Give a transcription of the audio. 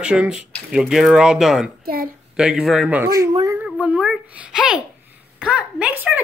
You'll get her all done. Dad. Thank you very much. One more. Hey, make sure to.